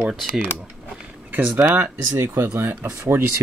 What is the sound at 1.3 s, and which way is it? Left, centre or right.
Speech, right.